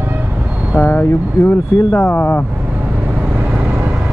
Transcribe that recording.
You will feel the.